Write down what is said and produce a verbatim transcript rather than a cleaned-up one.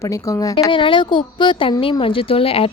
பண்ணிக்கோங்க. தேவையான அளவுக்கு உப்பு, தண்ணி, மஞ்சத்தூள் ஆட்.